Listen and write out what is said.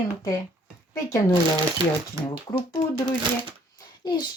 Витягнула ось ячневу крупу, друзі. І